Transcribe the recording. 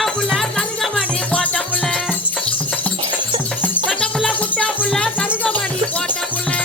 புள்ள கருகமணி போட்ட புள்ள, கட்ட புள்ள குட்டா புள்ள கருகமணி போட்ட புள்ள.